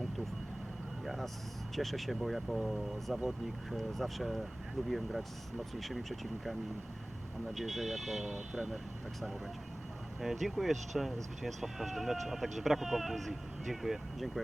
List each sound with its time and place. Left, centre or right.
1.0 s a sound: centre
1.7 s speech: centre
10.2 s speech: centre